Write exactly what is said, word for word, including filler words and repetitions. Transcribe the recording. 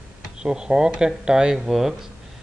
So how cacti works?